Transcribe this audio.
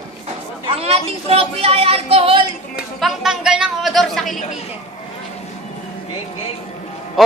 Ang ating trophy ay alcohol, pangtanggal ng odor sa kilikili. Game, game.